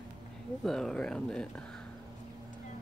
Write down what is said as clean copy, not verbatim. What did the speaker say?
Halo around it.